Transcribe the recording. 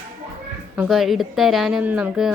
നമുക്ക് എടുത്തു തരാനും നമുക്ക്.